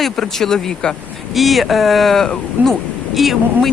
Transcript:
Про чоловіка. І, ну, і мені.